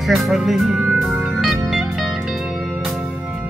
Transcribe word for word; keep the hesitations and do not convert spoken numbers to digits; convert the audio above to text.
Carefully.